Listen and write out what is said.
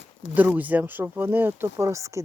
Друзям, щоб вони ото порозкидали.